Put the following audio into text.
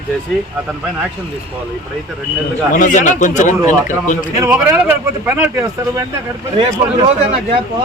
చేసి అతని పైన యాక్షన్ తీసుకోవాలి. ఇప్పుడైతే 2 నెలలుగా ఎవరు అక్రమంగా నేను ఒక నెల కడిపోతే పెనాల్టీ వేస్తారు, వెంటనే కడిపోతే రేపు ఒక రోజైనా గ్యాప్.